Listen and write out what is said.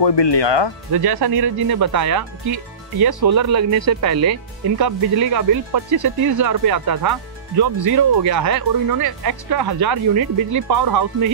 कोई बिल नहीं आया। तो जैसा नीरज जी ने बताया कि ये सोलर लगने से पहले इनका बिजली का बिल 25 से 30 हजार रुपये आता था, जो अब जीरो हो गया है और इन्होंने एक्स्ट्रा 1000 यूनिट बिजली पावर हाउस में ही।